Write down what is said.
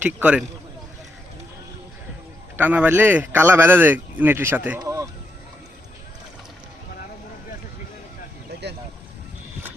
ঠিক করেন। টানা বাইলে কালা বেঁধে দেয় নেটের সাথে।